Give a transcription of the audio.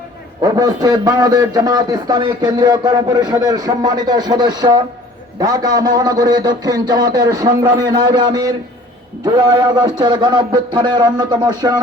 উপস্থিত বাংলাদেশ জামায়াতে ইসলামী কেন্দ্রীয় কর্মপরিষদের সম্মানিত সদস্য, ঢাকা মহানগরী দক্ষিণ জামাতের সংগ্রামী নায়েবে আমির, জুলাই আগস্টের গণঅভ্যুত্থানের অন্যতম সেনা।